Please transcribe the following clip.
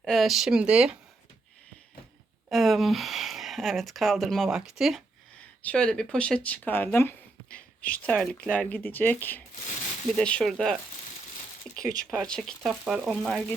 Şimdi evet, kaldırma vakti. Şöyle bir poşet çıkardım. Şu terlikler gidecek. Bir de şurada 2-3 parça kitap var. Onlar gidecek.